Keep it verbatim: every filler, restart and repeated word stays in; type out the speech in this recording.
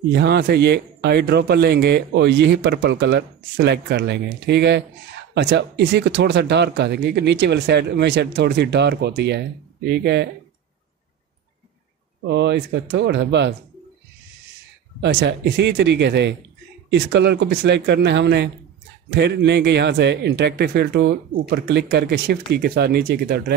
यहाँ से ये आई ड्रॉपर लेंगे और यही purple colour select कर लेंगे, ठीक है। अच्छा, इसी को थोड़ा सा डार्क कर देंगे क्योंकि नीचे वाली साइड हमेशा थोड़ी सी डार्क होती है, ठीक है। और इसका थोड़ा सा बस। अच्छा, इसी तरीके से इस कलर को भी सिलेक्ट करना है हमने। फिर लेंगे यहाँ से interactive fill tool, ऊपर क्लिक करके शिफ्ट की के साथ नीचे की तरफ।